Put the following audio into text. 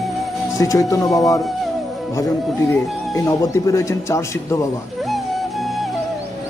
শ্রী চৈতন্য বাবার ভজন কুটিরে এই নবদ্বীপে রয়েছেন চার সিদ্ধ বাবা।